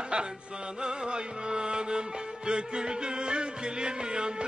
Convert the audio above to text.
Ben sana hayranım. Döküldü kilim yandı.